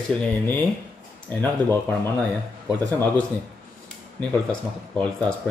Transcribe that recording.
Kecilnya ini enak dibawa kemana-mana ya. Kualitasnya bagus nih. Ini kualitas.